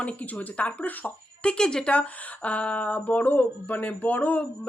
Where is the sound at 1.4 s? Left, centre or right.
Centre.